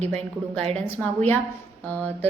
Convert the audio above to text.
डिवाईनकडून guidance मागूया. तर.